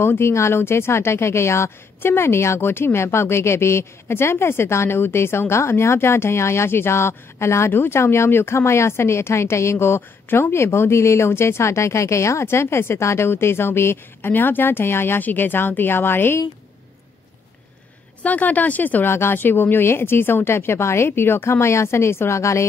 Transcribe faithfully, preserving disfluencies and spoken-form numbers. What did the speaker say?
ဗုံးသီးငါးလုံးကျဲချတိုက်ခိုက်ခဲ့ရာ ပြစ်မှတ်နေရာကိုထိမှန်ပောက်ကွဲခဲ့ပြီး အကြမ်းဖက်စစ်သားနှစ်ဦးသေဆုံးကအများပြားဒဏ်ရာရရှိကြောင်း၊ အလားတူ ကြောင်မြောင်းမြို့ခမရစနစ်အထိုင်တပ်ရင်းကို ဒရုန်းဖြင့်ဗုံးသီးလေးလုံးကျဲချတိုက်ခိုက်ခဲ့ရာ အကြမ်းဖက်စစ်သားတအုပ်သေဆုံးပြီး အများပြားဒဏ်ရာရရှိခဲ့ကြောင်းသိရပါတယ်။ စကာတာရှစ်ဆိုတာက ရွှေဘိုမြို့ရဲ့အကြီးဆုံးတပ်ဖြစ်ပါတယ်။ ပြီးတော့ ခမရစနစ်ဆိုတာကလည်း